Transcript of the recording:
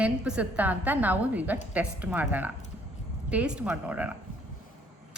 ನೆನಪಿಸುತ್ತಾ ಅಂತ ನಾವು ಈಗ ಟೆಸ್ಟ್ ಮಾಡೋಣ, ಟೇಸ್ಟ್ ಮಾಡಿ ನೋಡೋಣ.